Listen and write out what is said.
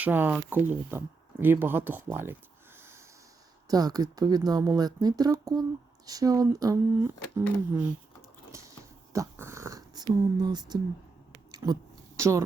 Колода. Її багато хвалять. Так, відповідно, амулетний дракон. Ще один. Угу. Так, це у нас там. От.